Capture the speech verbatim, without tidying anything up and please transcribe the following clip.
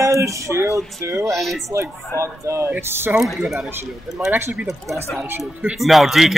Out of shield too, and it's like fucked up. It's so good out of shield. It might actually be the best out of shield. No, D K.